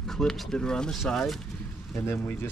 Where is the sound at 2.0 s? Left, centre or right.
Left.